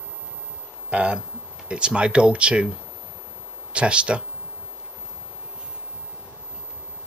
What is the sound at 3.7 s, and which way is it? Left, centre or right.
Speech, centre.